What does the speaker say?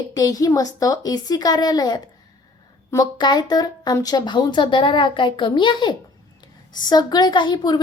तेही मस्त AC कार्यालयात. मग काय तर आमच्या भाऊंचा दरारा काय कमी आहे? सगळे काही पूर्वी.